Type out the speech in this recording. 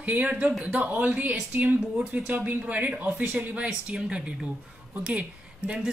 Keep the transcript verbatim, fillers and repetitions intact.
Here the, the all the S T M boards which are being provided officially by S T M thirty-two. Okay, then this.